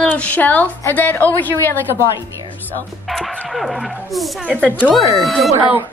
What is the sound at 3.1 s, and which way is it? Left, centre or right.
Speech, centre.